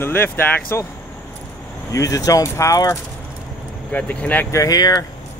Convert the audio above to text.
The lift axle, use its own power. Got the connector here.